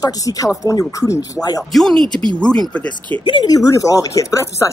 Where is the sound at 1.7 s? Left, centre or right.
Centre.